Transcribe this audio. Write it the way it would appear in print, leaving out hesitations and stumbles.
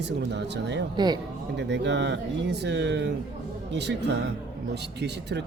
2인승으로 나왔잖아요. 네. 근데 내가 2인승이 싫다. 뭐 뒤에 시트를